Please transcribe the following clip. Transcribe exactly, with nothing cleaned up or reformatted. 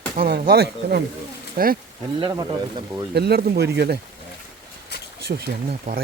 ആണോ സാറേ? എന്നാണ്? ഏ, എല്ലായിടത്തും പോയി. എല്ലായിടത്തും പോയിരിക്കും അല്ലേ? ശോ, എന്നാ പറ.